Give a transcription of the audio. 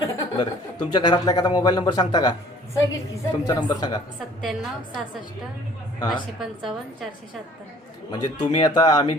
बरं, तुमच्या घरातला एखादा मोबाईल नंबर सांगता का? सांगेल की. तुमचा नंबर सांगा. 97 66 555 476. म्हणजे तुम्ही आता आम्ही.